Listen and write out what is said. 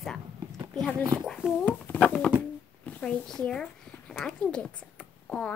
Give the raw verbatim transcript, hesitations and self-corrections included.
So we have this cool thing right here, and I think it's awesome.